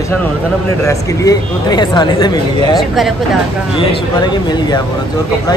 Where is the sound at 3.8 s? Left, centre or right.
Centre.